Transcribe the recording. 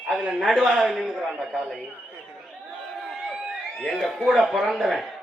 அதுல நடுவால நின்னுக்கிறான்டா காலை. எங்க கூட பிறந்தவன்.